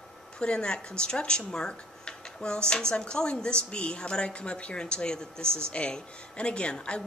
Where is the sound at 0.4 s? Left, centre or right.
Centre.